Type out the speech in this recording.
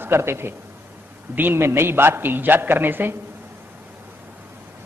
करते थे। दीन में नई बात के ईजाद करने से।